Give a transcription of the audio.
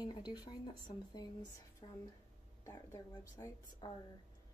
I do find that some things from their websites are